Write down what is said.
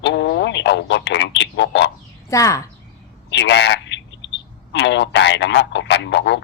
โอ้ย เอาบ่ถึง คิดบ่ออก จ้า ที่ว่าหมู่ตายแล้วมาเข้าฝันบอกโลง